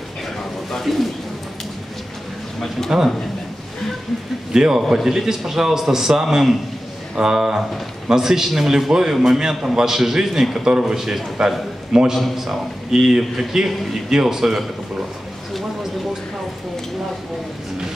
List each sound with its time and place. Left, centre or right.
0.7 s bird: centre
2.9 s a man's voice: centre
4.6 s a man's voice: centre
4.8 s a man's voice: centre